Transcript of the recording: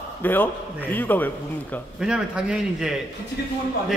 왜요? 네. 이유가 왜 뭡니까? 왜냐면 당연히 이제 같이 개통하는 거 아니에요?